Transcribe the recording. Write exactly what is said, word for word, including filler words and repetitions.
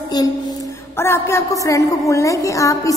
ill. और आपके आपको फ्रेंड को बोलना है कि आप इस।